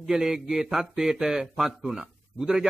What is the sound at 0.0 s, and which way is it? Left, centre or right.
A man's voice, centre.